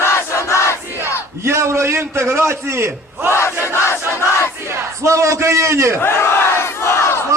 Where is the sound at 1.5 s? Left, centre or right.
Right.